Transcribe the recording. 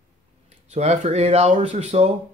So after 8 hours or so,